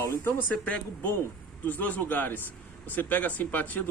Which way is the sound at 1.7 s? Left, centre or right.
Left.